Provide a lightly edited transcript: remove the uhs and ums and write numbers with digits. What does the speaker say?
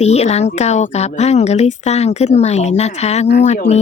ฏิหลังเก่ากะพังก็เลยสร้างขึ้นใหม่นะคะ งวดนี้